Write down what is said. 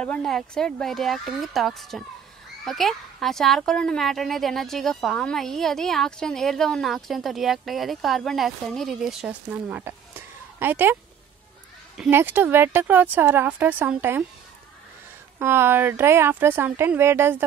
Carbon dioxide by reacting with oxygen. Okay, ఆ charcoal ఉన్న matter అనేది ఎనర్జీగా ఫామ్ అయ్యి అది ఆక్సిజన్, ఎయిర్లో ఉన్న ఆక్సిజన్తో రియాక్ట్ అయ్యి అది కార్బన్ డైఆక్సైడ్ని రిలీజ్ చేస్తుంది అనమాట. అయితే next, wet clothes are after some time dry after some time. Where does the